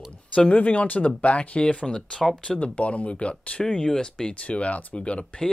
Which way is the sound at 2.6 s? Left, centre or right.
Left.